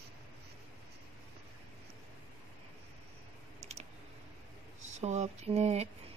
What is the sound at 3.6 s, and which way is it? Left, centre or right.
Clicking, right.